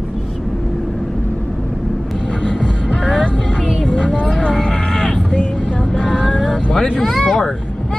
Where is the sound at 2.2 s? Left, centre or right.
Left.